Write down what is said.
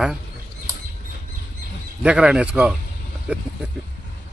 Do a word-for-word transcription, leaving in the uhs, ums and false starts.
देख रहे हैं इसको।